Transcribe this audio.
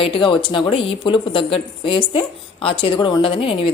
లైట్గా వచ్చినా కూడా ఈ పులుపు దగ్గర వేస్తే ఆ చేదు కూడా ఉండదని నేను ఈ